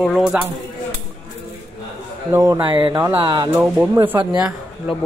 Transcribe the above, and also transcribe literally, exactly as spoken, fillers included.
Lô răng. Lô này nó là lô bốn mươi phân nhá. Lô.